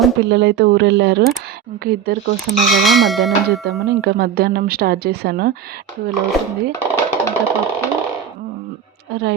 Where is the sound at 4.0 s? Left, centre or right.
Right.